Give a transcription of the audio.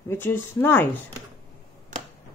Which is nice.